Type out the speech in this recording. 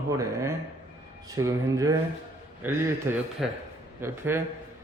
홀에 지금 현재 엘리베이터 옆에.